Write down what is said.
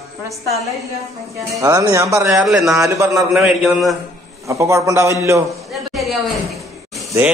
ഇവിടെ സ്ഥലമില്ല. അതാണ് ഞാൻ പറയാറില്ലേ, 4 ബർണറിനെ മേടിക്കണമെന്ന്. അപ്പൊ കുഴപ്പമുണ്ടാവില്ലല്ലോ. ശരിയാവുമായിരിക്കും. ദേ.